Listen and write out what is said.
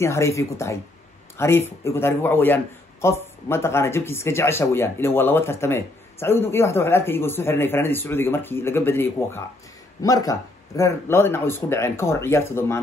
Hariifay ku tahay, hariif ay ku tahay. Hariif waxa weeyaan qof mataqaana jabkiisa ka jecesha weeyaan, ilan waa laba tartamee. Sacuudigu iyo xataa waxaa arkay iyagoo soo xiranay fanaanadii Sacuudiga markii laga badinayay kuwa kaca. Marka reer labada dhinac way isku dhaceen ka hor ciyaartooda maanta.